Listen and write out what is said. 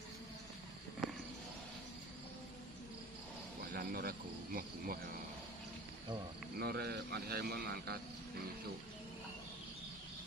Wah, lan nore gumoh-gumoh ya. Oh. Nore mari saya mangkat sing isuk.